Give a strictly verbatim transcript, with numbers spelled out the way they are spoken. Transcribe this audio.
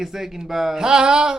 গেছে কিংবা? হ্যাঁ হ্যাঁ।